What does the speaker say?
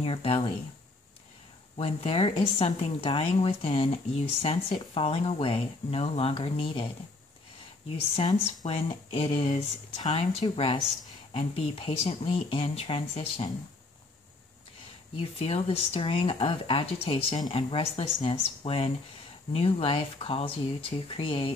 Your belly. When there is something dying within, you sense it falling away, no longer needed. You sense when it is time to rest and be patiently in transition. You feel the stirring of agitation and restlessness when new life calls you to create.